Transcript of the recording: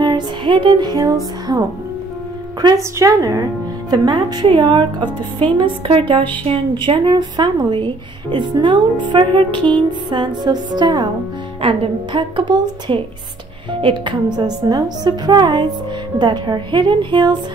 Hidden Hills home. Kris Jenner, the matriarch of the famous Kardashian Jenner family, is known for her keen sense of style and impeccable taste. It comes as no surprise that her Hidden Hills